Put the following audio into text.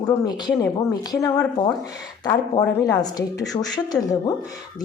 পুরো মেখে নেব। মেখে নেওয়ার পর তারপর আমি লাস্টে একটু সর্ষের তেল দেবো।